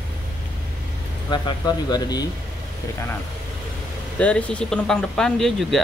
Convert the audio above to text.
Reflektor juga ada di kiri kanan. Dari sisi penumpang depan dia juga